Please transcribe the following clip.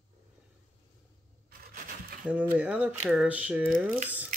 And then the other pair of shoes.